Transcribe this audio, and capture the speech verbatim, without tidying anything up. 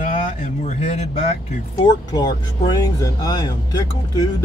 And we're headed back to Fort Clark Springs, and I am tickled to